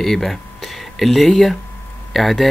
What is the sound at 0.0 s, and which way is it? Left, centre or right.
Speech, centre.